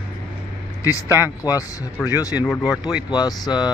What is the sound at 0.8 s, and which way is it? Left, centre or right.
Speech, centre.